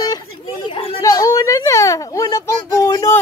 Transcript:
Nauna na. Una pang bunot.